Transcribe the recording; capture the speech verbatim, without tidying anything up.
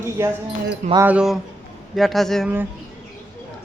ગયા છે. માં જો બેઠા છે એમને.